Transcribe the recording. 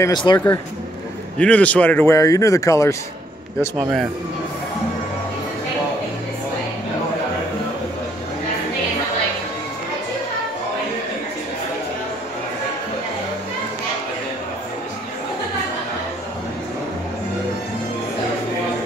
Famous Lurker. You knew the sweater to wear. You knew the colors. Yes, my man.